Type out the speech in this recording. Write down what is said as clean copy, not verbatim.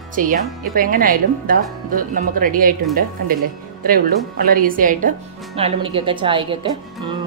ചെയ്യാം. ഇപ്പോൾ എങ്ങനെയായാലും ദാ ഇത് നമുക്ക് റെഡി ആയിട്ടുണ്ട്. കണ്ടില്ലേ, ഇത്രയേ ഉള്ളൂ. വളരെ ഈസി ആയിട്ട് 4 മണിക്കൊക്കെ ചായക്കൊക്കെ.